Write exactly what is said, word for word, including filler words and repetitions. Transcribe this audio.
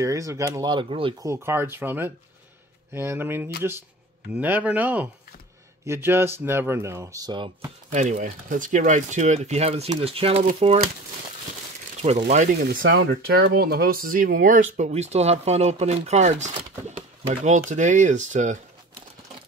Series. I've gotten a lot of really cool cards from it. And, I mean, you just never know. You just never know. So, anyway, let's get right to it. If you haven't seen this channel before, it's where the lighting and the sound are terrible and the host is even worse, but we still have fun opening cards. My goal today is to